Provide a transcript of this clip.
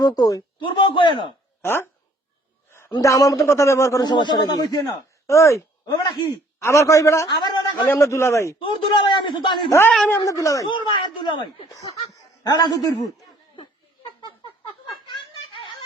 বউ কই? তোর বউ কই না? হ্যাঁ, আমি তো আমার মতন কথা ব্যবহার করেন, সমস্যা তোর মতো কথা কি? কইছে না। ওই। ও বেটা কি? আবার কই বেড়া? আবার বেটা। আমি আপনার দুলাভাই। তোর দুলাভাই, আমি সুদানির। হ্যাঁ, আমি আপনার দুলাভাই। তোর মায়ের দুলাভাই। হ্যাঁ, সুদীরপুর।